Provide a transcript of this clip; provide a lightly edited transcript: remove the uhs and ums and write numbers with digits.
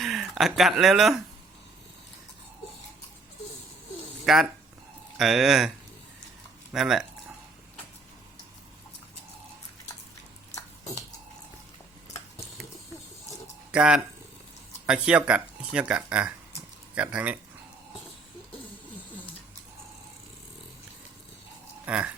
อ่ะกัดเร็วๆ กัด เออ นั่นแหละ กัด เอาเขี้ยวกัดเขี้ยวกัด อ่ะ กัดทางนี้ อ่ะ